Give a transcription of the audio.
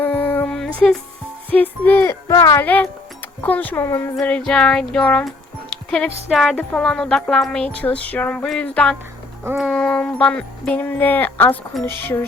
Sesli böyle konuşmamanızı rica ediyorum. Teneffüslerde falan odaklanmaya çalışıyorum. Bu yüzden benimle az konuşur.